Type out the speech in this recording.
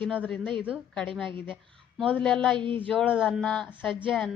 ತಿನ್ನೋದ್ರಿಂದ ಇದು ಕಡಿಮೆ ಆಗಿದೆ. ಮೊದಲೆಲ್ಲ ಈ ಜೋಳದ ಅನ್ನ, ಸಜ್ಜೆ ಅನ್ನ.